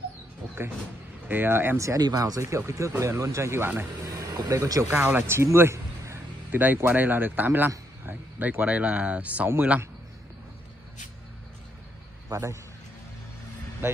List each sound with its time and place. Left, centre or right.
1.3 s speech: right
1.8 s speech: right
2.0 s speech: right
2.4 s speech: right
4.0 s a sound: right
4.5 s speech: right
4.9 s speech: right
12.3 s a man's voice: right